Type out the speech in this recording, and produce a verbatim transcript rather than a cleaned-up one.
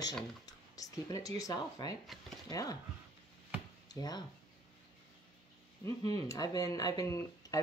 Just keeping it to yourself, right? Yeah. Yeah. Mm-hmm. I've been, I've been, I've